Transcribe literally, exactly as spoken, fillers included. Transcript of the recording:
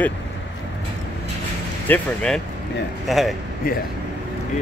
Good. Different, man. Yeah. Hey. Yeah.